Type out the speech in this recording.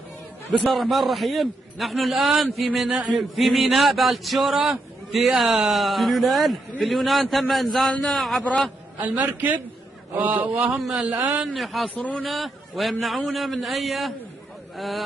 بسم الله الرحمن الرحيم. نحن الآن في ميناء بالتشورا في اليونان. في اليونان. تم إنزالنا عبر المركب، وهم الآن يحاصرون ويمنعون من أي.